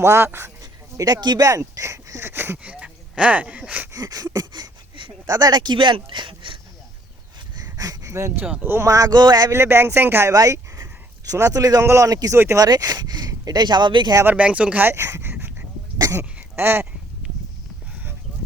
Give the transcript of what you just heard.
মা, এটা কি ব্যান্ড? হ্যাঁ দাদা, এটা কি ব্যান্ড? বেঞ্চন। ও মা গো, এবিলে ব্যাং স্যাং খায় ভাই। সোনাতুলি জঙ্গলে অনেক কিছু হইতে পারে, এটাই স্বাভাবিক। হ্যাঁ, আবার ব্যাং স্যাং খায়। হ্যাঁ।